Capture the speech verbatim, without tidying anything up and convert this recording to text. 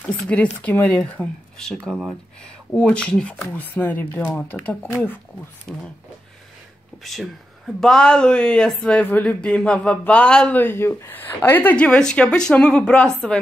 С грецким орехом в шоколаде. Очень вкусно, ребята. Такое вкусное. В общем, балую я своего любимого, балую. А это, девочки, обычно мы выбрасываем.